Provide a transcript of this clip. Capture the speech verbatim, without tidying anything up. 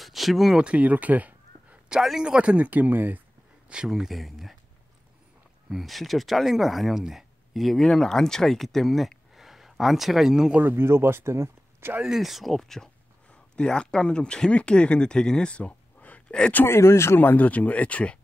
지붕이 어떻게 이렇게 잘린 것 같은 느낌의 지붕이 되어 있네. 음, 실제로 잘린 건 아니었네. 이게 왜냐면 안채가 있기 때문에 안채가 있는 걸로 미뤄봤을 때는 잘릴 수가 없죠. 근데 약간은 좀 재밌게 근데 되긴 했어. 애초에 이런 식으로 만들어진 거예요. 애초에.